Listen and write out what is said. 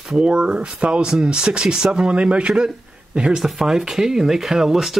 4,067 when they measured it. And here's the 5K, and they kind of list